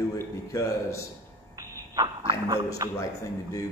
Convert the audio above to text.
Do it because I know it's the right thing to do.